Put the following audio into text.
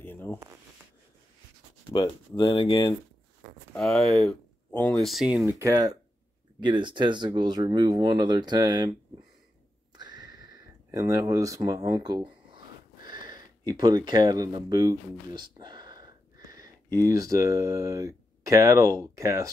you know? But then again, I only seen the cat get his testicles removed one other time, and that was my uncle. He put a cat in a boot and just used a cattle.